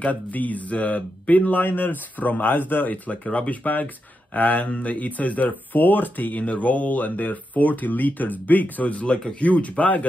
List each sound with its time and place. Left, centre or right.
0.0 s speech: left